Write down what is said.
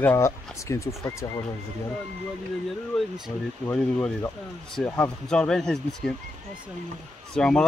مسكين توفى حتى هو الوالدة ديالو. الوالدة ديالو، الوالد مسكين. الوالد والوالدة. سي حافظ 45 حزب مسكين. سي عمر. سي عمر.